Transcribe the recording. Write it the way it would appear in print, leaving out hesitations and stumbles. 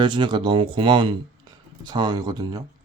해주니까 너무 고마운 상황이거든요.